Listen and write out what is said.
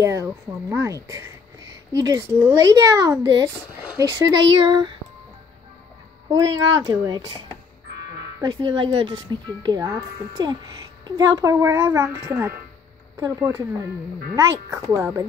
For Mike. You just lay down on this. Make sure that you're holding on to it. But if you let go, just make it get off. But then you can teleport wherever. I'm just gonna teleport to the nightclub. And